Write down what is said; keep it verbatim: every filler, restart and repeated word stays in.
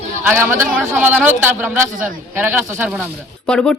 আগে আমাদের সমস্যার সমাধান হোক, তারপর আমরা রাস্তা ছাড়বো। এর আগে রাস্তা ছাড়বো না আমরা। পরবর্তী।